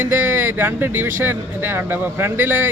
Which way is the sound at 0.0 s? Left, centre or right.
Right.